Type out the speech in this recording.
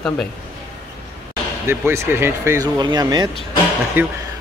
Também. Depois que a gente fez o alinhamento, aí